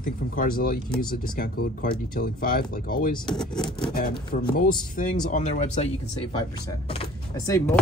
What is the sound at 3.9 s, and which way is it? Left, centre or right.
Speech, left.